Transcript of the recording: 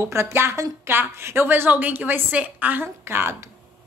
Para te arrancar. Eu vejo alguém que vai ser arrancado.